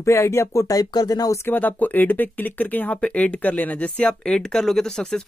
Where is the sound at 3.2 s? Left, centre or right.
Left.